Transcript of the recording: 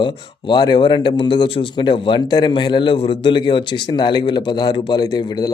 వారు ఎవరంటే ముందుగా చూసుకుంటే ఒంటరి మహిళలు, వృద్ధులకి వచ్చేసి 4016 రూపాయలు అయితే విడుదల.